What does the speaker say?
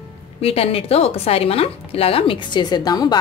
వీటన్నిటితో ఒకసారి మనం ఇలాగా మిక్స్ చేసేద్దాము.